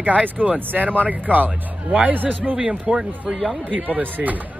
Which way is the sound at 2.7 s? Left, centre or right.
Right.